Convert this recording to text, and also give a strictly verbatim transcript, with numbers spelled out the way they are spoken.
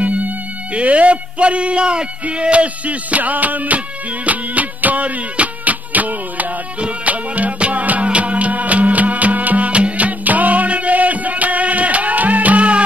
ए परिया के शान तेरी पर होया दुर्बल बाणा। कौन देश में।